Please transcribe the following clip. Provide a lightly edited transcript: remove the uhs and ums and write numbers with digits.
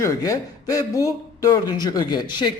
Öge ve bu dördüncü öge şeklinde.